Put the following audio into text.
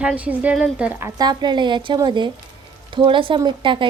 छान शिजल्यानंतर आता आपल्याला याच्यामध्ये थोडासा मीठ टाकायचं.